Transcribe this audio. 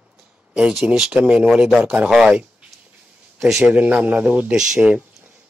এই জিনিসটা ম্যানুয়ালি দরকার হয়। তো সেজন্য আপনাদের উদ্দেশ্যে।